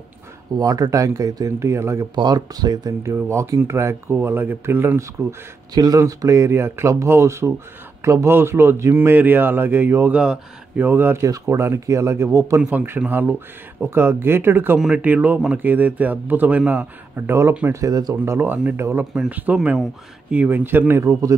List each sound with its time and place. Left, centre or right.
0.6 s speech: right
2.1 s speech: right
3.3 s speech: right
5.8 s speech: right
10.1 s speech: centre
10.8 s speech: right
11.2 s speech: right
11.5 s speech: right
13.1 s a man's voice: right
17.3 s speech: right
17.7 s speech: right
18.3 s speech: right
19.1 s a man's voice: centre
21.0 s speech: right